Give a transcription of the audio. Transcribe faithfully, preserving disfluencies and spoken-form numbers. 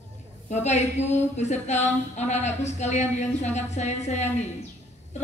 Bapak Ibu beserta anak-anakku sekalian yang sangat saya sayangi.